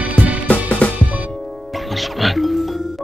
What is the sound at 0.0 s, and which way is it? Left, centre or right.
Music, right.